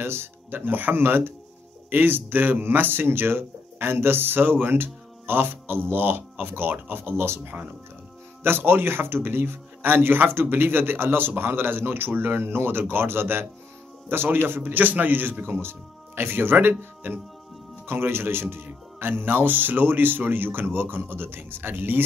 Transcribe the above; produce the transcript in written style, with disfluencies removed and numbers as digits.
That Muhammad is the messenger and the servant of Allah, of God, of Allah subhanahu wa ta'ala. That's all you have to believe. And you have to believe that Allah subhanahu wa ta'ala has no children, no other gods are there. That's all you have to believe. Just now you just become Muslim. If you've read it, then congratulations to you. And now slowly, slowly you can work on other things. At least.